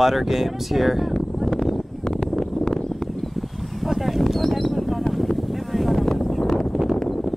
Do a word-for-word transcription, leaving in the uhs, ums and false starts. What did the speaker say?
Water games here. Oh, that, oh, that one got up. That one got up.